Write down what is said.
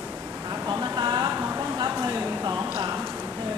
ครับพร้อมนะครับมองกล้องครับ1 2 3 1